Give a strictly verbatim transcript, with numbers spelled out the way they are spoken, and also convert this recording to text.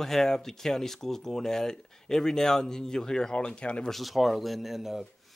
Have the county schools going at it. Every now and then you'll hear Harlan County versus Harlan, and uh,